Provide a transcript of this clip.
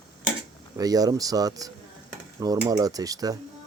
Ve yarım saat normal ateşte.